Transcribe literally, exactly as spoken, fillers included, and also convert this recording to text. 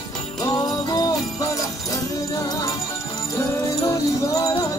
Vamos para la carrera del Olivar.